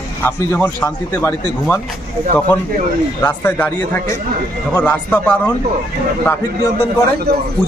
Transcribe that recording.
আপনি যখন শান্তিতে বাড়িতে ঘুমান তখন রাস্তায় দাঁড়িয়ে থাকে, যখন রাস্তা পার হন ট্রাফিক নিয়ন্ত্রণ করে।